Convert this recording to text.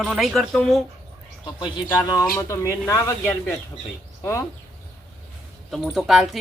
નહીં કરતો હું. તો પછી તાનો આમાં તો મેન ના આવે ઘેર બેઠો ભાઈ હો. તો હું તો કાલથી.